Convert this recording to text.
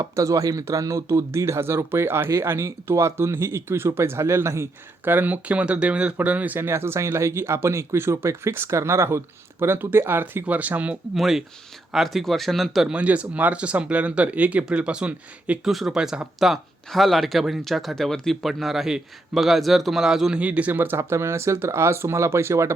हप्ता जो आहे मित्रांनो, तो 1,500 रुपये आहे आणि तो आतूनही 21 रुपये झालेला नाही, कारण मुख्यमंत्री देवेंद्र फडणवीस यांनी असं सांगितलं आहे की आपण 21 रुपये फिक्स करणार आहोत, परंतु ते आर्थिक वर्षामुळे आर्थिक वर्षानंतर म्हणजेच मार्च संपल्यानंतर 1 एप्रिलपासून 21 रुपयाचा हप्ता हा लाडक्या बहिणीच्या खात्यावरती पडणार आहे. बघा, जर तुम्हाला अजूनही डिसेंबरचा हप्ता मिळणार असेल तर आज तुम्हाला पैसे वाटप.